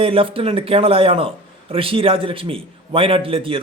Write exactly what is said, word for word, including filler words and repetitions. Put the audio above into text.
Lieutenant കേണലായാണ് Rishi Rajalakshmi വയനാട്ടിലെത്തിയത്.